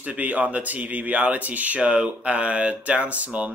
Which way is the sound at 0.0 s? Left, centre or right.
Right.